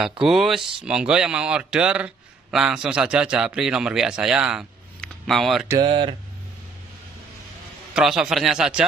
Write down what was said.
Bagus, monggo yang mau order langsung saja japri nomor WA saya. Mau order crossovernya saja.